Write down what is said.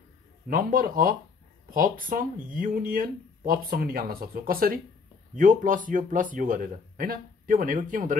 Number of first song union pop song निकाल्न सक्छौँ। कसरी? यो प्लस यो प्लस यो गरेर, हैन? त्यो भनेको के हुँदो?